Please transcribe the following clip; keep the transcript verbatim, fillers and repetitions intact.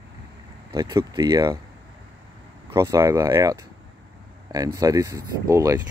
They took the uh, crossover out, and so this is all these.